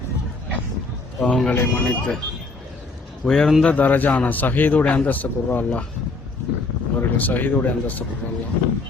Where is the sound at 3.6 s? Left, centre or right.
Left.